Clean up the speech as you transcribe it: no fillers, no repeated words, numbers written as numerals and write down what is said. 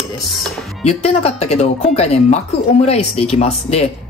です。言ってなかったけど、今回ね、巻くオムライスでいきます。で、